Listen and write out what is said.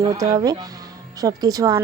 হতে হবে সব কিছু।